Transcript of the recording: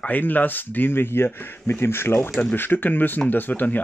Einlass, den wir hier mit dem Schlauch dann bestücken müssen. Das wird dann hier